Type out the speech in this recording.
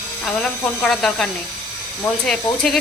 আমি বললাম ফোন করার দরকার নেই। বলছে পৌঁছে।